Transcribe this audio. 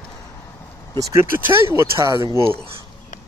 The scripture tell you what tithing was.